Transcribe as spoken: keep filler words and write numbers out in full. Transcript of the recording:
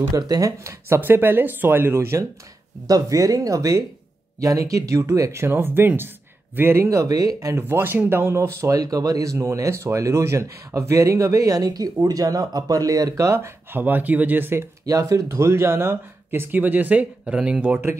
करते हैं। सबसे पहले soil erosion, the wearing away यानी कि due to action of winds, wearing away and washing down of soil cover is known as soil erosion. अब wearing away यानी कि उड़ जाना अपर लेयर का हवा की वजह से, या फिर धुल जाना किसकी वजह से, रनिंग वाटर।